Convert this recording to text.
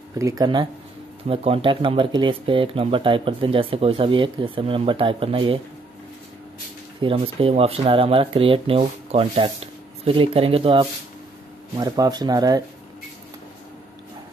पर क्लिक करना है। तो मैं कॉन्टैक्ट नंबर के लिए इस पर एक नंबर टाइप करते हैं, जैसे कोई सा भी एक, जैसे हमें नंबर टाइप करना है ये। फिर हम इस पर ऑप्शन आ रहा है हमारा create new contact, इस पर क्लिक करेंगे तो आप हमारे पास ऑप्शन आ रहा है।